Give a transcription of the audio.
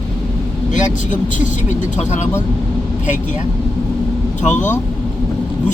내가 지금 70인데 저 사람은 100이야. 저거.